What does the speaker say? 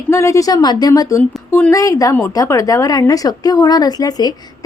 टेक्नॉलॉजीच्या माध्यमातून पुन्हा एकदा मोठ्या पडद्यावर आणणं शक्य होणार असल्याचे.